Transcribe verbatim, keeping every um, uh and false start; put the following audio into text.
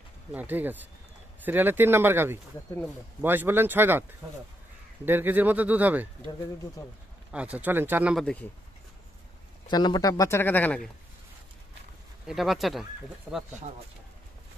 না ঠিক আছে। সিরিয়ালে তিন নাম্বার গাভী। এটা তিন নম্বর। বয়স বললেন ছয় দাঁত, ছয় দাঁত। দেড় কেজির মতো দুধ হবে। দেড় কেজি দুধ হবে। আচ্ছা চলেন চার নাম্বার দেখি। চার নাম্বারটা বাচ্চাটাকে দেখান আগে। এটা বাচ্চাটা? এটা বাচ্চা।